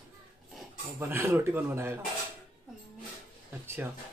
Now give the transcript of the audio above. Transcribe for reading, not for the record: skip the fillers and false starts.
और बना रोटी कौन बनाएगा? अच्छा।